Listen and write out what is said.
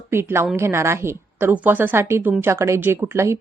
पीठ लावून घेणार आहे. तर उपवासासाठी तुमच्याकडे जे कुठलंही